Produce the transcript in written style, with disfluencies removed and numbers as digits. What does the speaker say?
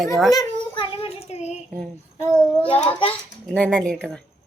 ಆಗ್ಯಾವ. ರೂಮ್ ಖಾಲಿ ಮಾಡ್ಲತ್ತೀವಿ. ಯಾವಾಗ? ಇನ್ನ ಲೇಟ್ ಅದ.